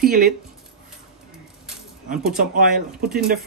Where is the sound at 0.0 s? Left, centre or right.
Right.